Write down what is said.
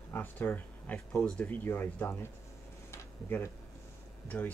After I've paused the video, I've done it. We got a joystick.